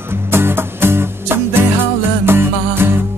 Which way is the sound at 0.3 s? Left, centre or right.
Right.